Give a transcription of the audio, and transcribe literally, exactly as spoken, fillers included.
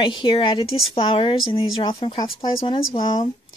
Right here I added these flowers, and these are all from Craft Supplies One as well.